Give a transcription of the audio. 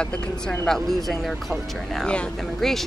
The concern about losing their culture now with immigration.